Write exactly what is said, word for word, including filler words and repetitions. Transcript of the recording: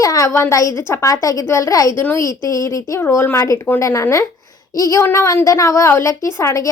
ಒಂದು ಐದು ಚಪಾತಿ ಆಗಿದ್ವಲ್ರಿ, ಐದೂ ಈ ಈ ರೀತಿ ರೋಲ್ ಮಾಡಿ ಇಟ್ಕೊಂಡೆ ನಾನು. ಈಗ ಇವನ್ನ ಒಂದು ನಾವು ಅವಲಕ್ಕಿ ಸಾಣಿಗೆ.